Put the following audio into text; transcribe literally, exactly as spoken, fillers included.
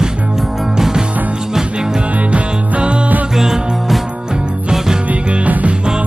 Ich mach mir keine Sorgen, Sorgen wegen morgen.